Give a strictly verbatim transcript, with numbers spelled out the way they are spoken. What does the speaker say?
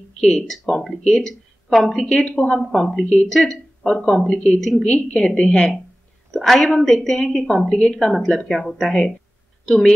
Kate, complicate. Complicate को हम complicated और कॉम्प्लिकेटिंग भी कहते हैं। तो आइए अब हम देखते हैं कि कॉम्प्लिकेट का मतलब क्या होता है। टू।